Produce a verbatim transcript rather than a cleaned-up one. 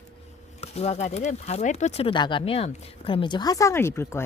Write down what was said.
이 아가들은 바로 햇볕으로 나가면 그러면 이제 화상을 입을 거예요.